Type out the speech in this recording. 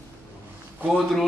Codru.